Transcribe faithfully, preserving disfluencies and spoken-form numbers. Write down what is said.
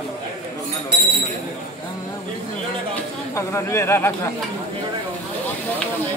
నువ్వే రా.